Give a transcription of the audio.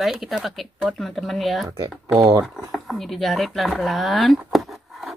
Baik, kita pakai pot teman-teman ya. Pakai pot. Ini dijarit pelan-pelan.